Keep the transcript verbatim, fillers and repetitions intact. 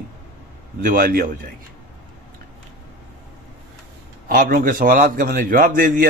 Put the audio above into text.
दिवालिया हो जाएगी। आप लोगों के सवालात का मैंने जवाब दे दिया।